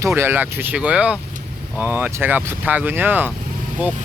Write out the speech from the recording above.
톡 연락 주시고요. 제가 부탁은요, 꼭.